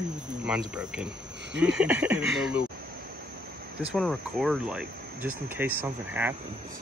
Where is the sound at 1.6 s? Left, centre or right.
Centre.